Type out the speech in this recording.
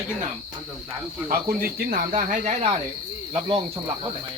กินน้ำ ถ้าคุณที่กินน้ำได้หายใจได้เนี่ยรับรองชำระหมดเลย